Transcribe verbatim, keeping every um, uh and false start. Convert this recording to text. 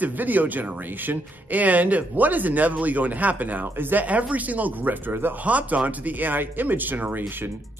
Video generation. And what is inevitably going to happen now is that every single grifter that hopped onto the A I image generation